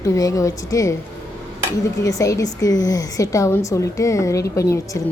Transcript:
வேக வச்சுட்டு இதுக்கு சைடிஷ்க்கு செட் ஆகும்னு சொல்லிட்டு ரெடி பண்ணி வச்சுருந்தேன்.